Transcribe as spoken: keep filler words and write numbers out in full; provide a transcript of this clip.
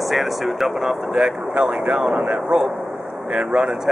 Santa suit, jumping off the deck, rappelling down on that rope, and running.